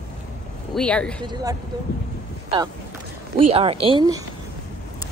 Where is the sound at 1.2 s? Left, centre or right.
Centre.